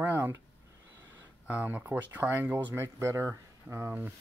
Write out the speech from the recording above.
Around. Of course, triangles make better.